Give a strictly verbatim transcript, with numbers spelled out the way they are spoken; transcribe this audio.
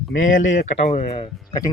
ಮೇಯಲ್ಲಿ ಕಟಾವು ಕಟಿಂಗ್.